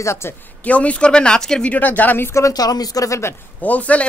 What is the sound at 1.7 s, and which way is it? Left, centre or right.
Speech, left.